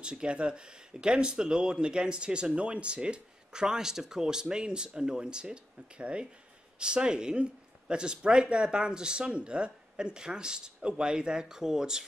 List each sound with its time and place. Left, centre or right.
0.0 s speech: centre